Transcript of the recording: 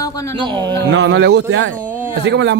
No, no le gusta. No. Así como la